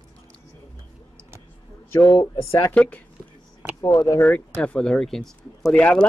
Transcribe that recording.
Joe Sakic for the Hurricanes. For the Avalanche.